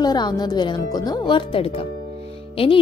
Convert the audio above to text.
Colour ആവുന്നത് വരെ നമുക്കൊന്ന് വറുത്തെടുക്കാം. ഇനി